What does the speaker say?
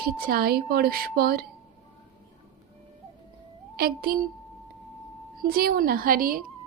চাই পরস্পর। একদিন যেও না হারিয়ে।